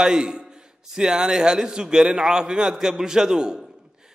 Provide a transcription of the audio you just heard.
Si aanay halis u gelin caafimaadka bulshadu.